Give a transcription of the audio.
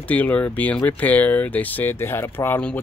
Dealer being repaired. They said they had a problem with